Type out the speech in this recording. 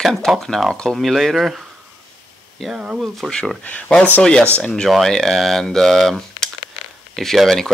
Can't talk now. Call me later. Yeah, I will for sure. Well, so yes, enjoy, and if you have any questions.